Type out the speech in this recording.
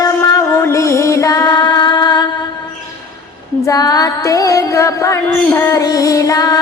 माऊलीला, जाते ग पंढरीला.